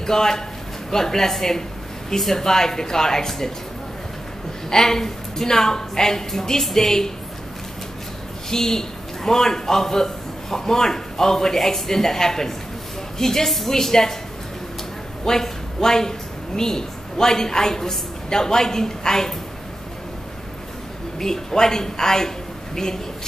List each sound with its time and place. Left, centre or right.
0.0 s a man's voice: centre
4.6 s a man's voice: centre
8.5 s a man's voice: centre
15.2 s a woman's voice: centre
21.2 s speech: centre